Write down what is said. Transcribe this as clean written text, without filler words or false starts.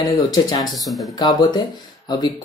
అనేది వచ్చే ఛాన్సెస్ ఉంటుంది. కాకపోతే అవి.